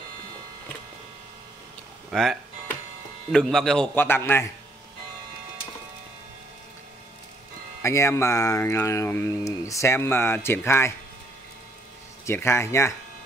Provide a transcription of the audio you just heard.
Đấy. Đừng vào cái hộp quà tặng này. Anh em mà xem triển khai nha.